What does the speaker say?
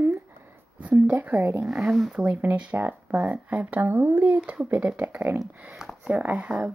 Some decorating. I haven't fully finished yet, but I've done a little bit of decorating. So I have